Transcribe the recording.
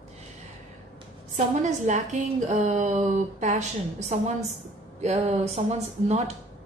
Someone is lacking passion. Someone's not.